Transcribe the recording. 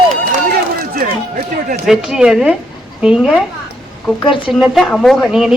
வெற்றி அது. நீங்க குக்கர் சின்னத்தை அமோக நீங்க.